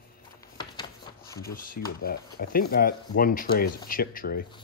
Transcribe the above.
And just see what that, I think that one tray is a chip tray.